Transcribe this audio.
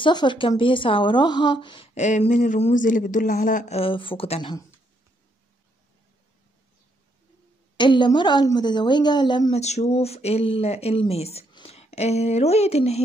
السفر كان بيسعى وراها، من الرموز اللي بتدل على فقدانها. المرأة المتزوجة لما تشوف الماس، رؤية ان.